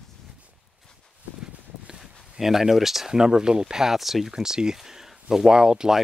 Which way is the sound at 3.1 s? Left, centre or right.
Centre.